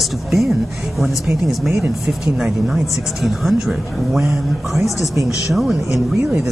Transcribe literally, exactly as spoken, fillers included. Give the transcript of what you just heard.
Have been when this painting is made in fifteen ninety-nine, sixteen hundred, when Christ is being shown in really this.